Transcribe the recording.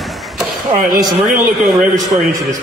All right, listen, we're going to look over every square inch of this.